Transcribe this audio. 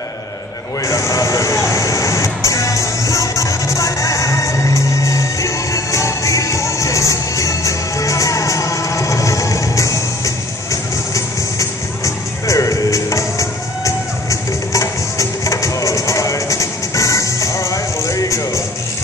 And wait, I'm not ready. There it is. Oh, all right. All right, well, there you go.